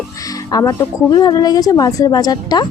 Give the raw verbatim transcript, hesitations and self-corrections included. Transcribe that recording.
আমার তো খুবই ভালো লেগেছে মাছের বাজারটা।